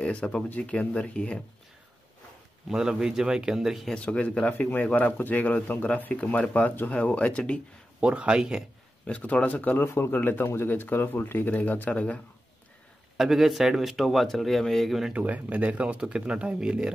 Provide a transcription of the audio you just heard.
ऐसा PUBG के अंदर ही है, मतलब BGMI के अंदर ही है। So guys graphic में एक बार आपको चेक कर लेता हूँ। ग्राफिक हमारे पास जो है वो HD और हाई है। मैं इसको थोड़ा सा कलरफुल कर लेता हूँ, मुझे गाइस कलरफुल ठीक रहेगा, अच्छा रहेगा। अभी गाइस साइड में स्टॉप वॉच चल रही है, मैं 1 मिनट हुआ है, मैं देखता हूँ उसको कितना टाइम ये ले रहा है।